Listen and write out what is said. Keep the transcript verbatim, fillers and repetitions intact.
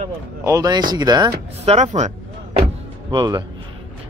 Oldin eshigida, ha? Siz tarafmi? Bo'ldi.